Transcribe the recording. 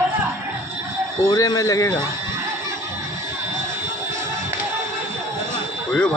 पूरे में लगेगा।